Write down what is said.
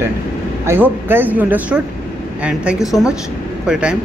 I hope guys you understood, and thank you so much for your time.